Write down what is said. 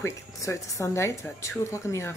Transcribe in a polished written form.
Quick, so it's a Sunday, it's about 2 o'clock in the